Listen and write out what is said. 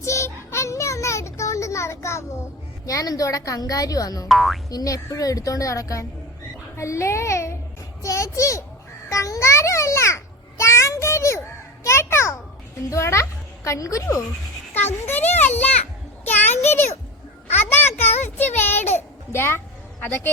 ചേച്ചി, എന്നെ ഒന്ന് എടുത്തോണ്ട് നടക്കാവോ? ഞാൻ എന്തുവാടാ കങ്കാരു ആന്നോ നിന്നെ എപ്പോഴും എടുത്തോണ്ട് നടക്കാൻ? അല്ലേ? ചേച്ചി, കങ്കാരു അല്ല, കാങ്കരു കേട്ടോ. എന്തുവാടാ കൺകുരുവോ? കങ്കരു അല്ല, കാങ്കരു. അതാ കറക്റ്റ് വേട്. ഡാ, അതൊക്കെ.